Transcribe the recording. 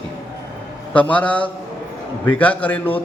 તમારા ભેગા કરેલો.